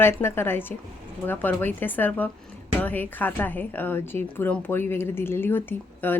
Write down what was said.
प्रयत्न करायचे. बघा, पर्व इथे सर्व हे खात आहे, जी पुरणपोळी वगैरे दिलेली होती.